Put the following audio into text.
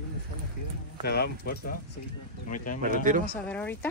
Te da fuerza. Sí. ¿Me retiro? Vamos a ver ahorita.